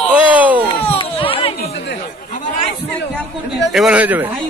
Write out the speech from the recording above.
ও এবার হয়ে যাবে।